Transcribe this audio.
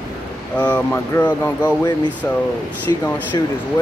My girl gonna go with me, so she gonna shoot as well.